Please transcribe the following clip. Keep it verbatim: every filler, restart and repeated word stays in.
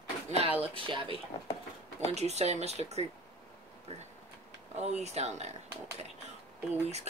Nah, it looks shabby. Wouldn't you say, Mister Creeper? Oh, he's down there. Okay. Oh, he's